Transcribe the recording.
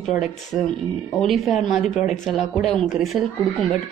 Products, ஒலிஃபேர் மாதிரி products எல்லாம் கூட உங்களுக்கு ரிசல்ட் கொடுக்கும். பட்.